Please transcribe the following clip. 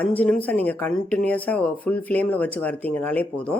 5 நிமிஷம் நீங்கள் கண்டினியூஸாக ஃபுல் ஃப்ளேமில் வச்சு வறுத்தீங்கனாலே போதும்.